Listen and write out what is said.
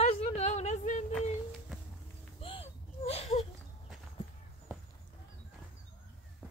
زندگی.